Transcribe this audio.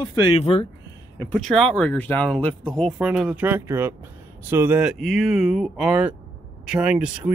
A favor and put your outriggers down and lift the whole front of the tractor up so that you aren't trying to squeeze.